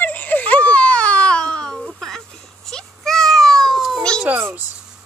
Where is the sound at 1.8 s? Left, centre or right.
Centre.